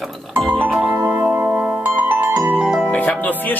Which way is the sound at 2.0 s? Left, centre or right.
Right.